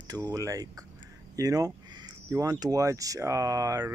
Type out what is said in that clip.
To like, you know, you want to watch.